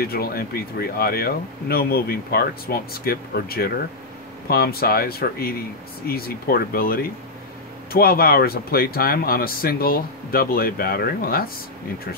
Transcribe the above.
Digital MP3 audio, no moving parts, won't skip or jitter. Palm size for easy portability. 12 hours of playtime on a single AA battery. Well, that's interesting.